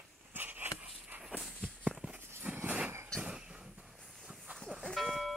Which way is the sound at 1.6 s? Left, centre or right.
Centre.